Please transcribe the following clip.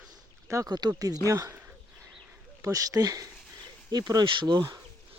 Так ото півдня почти і пройшло.